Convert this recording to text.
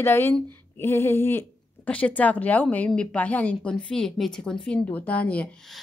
Loin hei hi ka hre chak riau mai, mipa hianin confi, hmeichhe confi an duh ta a ni.